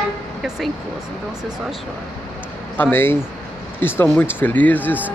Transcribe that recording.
Fica sem força, então você só chora. Amém. Estão muito felizes.